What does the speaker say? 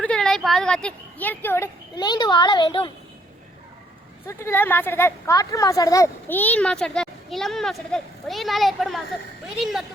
சுற்றுச்சூழலை பாதுகாத்து இயற்கையோடு இணைந்து வாழ வேண்டும். சுற்றுச்சூழல் மாசடைதல், காற்று மாசடைதல், நீர் மாசடைதல், நிலம் மாசடைதல், ஒளியினால் ஏற்படும் மாசு, உயிரின் மற்றும்.